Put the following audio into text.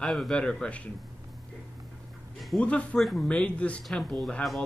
I have a better question. Who the frick made this temple to have all